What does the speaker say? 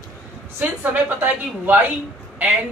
Since हमें पता है कि y n।